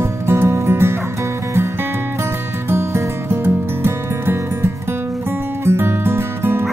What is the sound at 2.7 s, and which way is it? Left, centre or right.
Music, right.